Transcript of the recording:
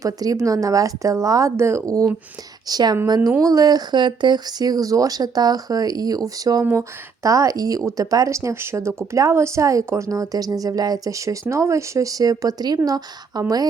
Потрібно навести лад у ще минулих тих всіх зошитах і у всьому, та і у теперішніх, що докуплялося, і кожного тижня з'являється щось нове, щось потрібно, а ми